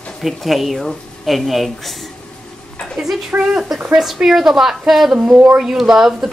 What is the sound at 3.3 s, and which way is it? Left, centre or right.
Speech, right.